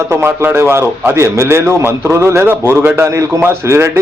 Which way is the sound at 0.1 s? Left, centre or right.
Right.